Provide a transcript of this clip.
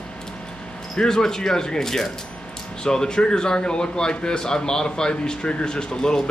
Here's what you guys are gonna get. So the triggers aren't gonna look like this. I've modified these triggers just a little bit.